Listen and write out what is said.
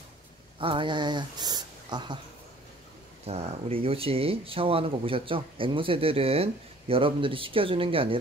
아, 야야야. 아하. 자, 우리 요시 샤워하는 거 보셨죠? 앵무새들은 여러분들이 시켜주는 게 아니라.